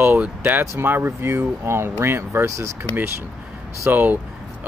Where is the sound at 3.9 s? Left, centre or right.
Right.